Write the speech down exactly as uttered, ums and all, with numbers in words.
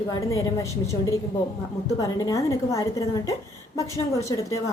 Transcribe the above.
ഒരുപാട് നേരം വിഷമിച്ചുകൊണ്ടിരിക്കുമ്പോൾ മുത്തു പറയുന്നുണ്ട്, ഞാൻ നിനക്ക് വാരിത്തരാന്ന് പറഞ്ഞിട്ട് ഭക്ഷണം കുറച്ചെടുത്തിട്ട്.